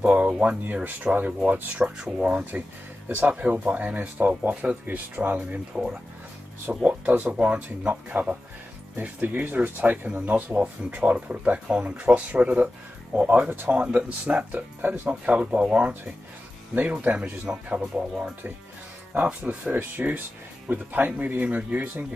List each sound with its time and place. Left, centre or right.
0.0 s speech: right
13.7 s speech: right
19.7 s speech: right